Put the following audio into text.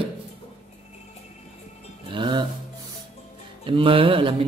Đó. M là.